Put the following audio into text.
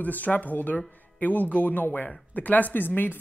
The strap holder, it will go nowhere. The clasp is made